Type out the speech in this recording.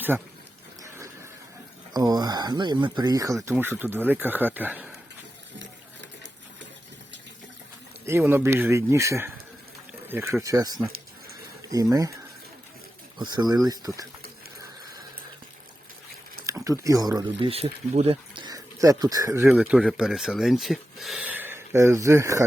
О, ну і ми приїхали, тому що тут велика хата. І воно більш рідніше, якщо чесно. І ми оселились тут. Тут і городу більше буде. Це тут жили теж переселенці з.